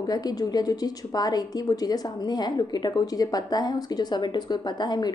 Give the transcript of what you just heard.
गया कि जूलिया जो चीज़ छुपा रही थी वो चीज़ें सामने हैं, लुकेटा को वो चीज़ें पता है, उसकी जो सर्वेंट है उसको पता है, मेड।